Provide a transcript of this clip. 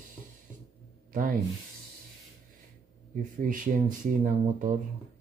Times efficiency ng motor.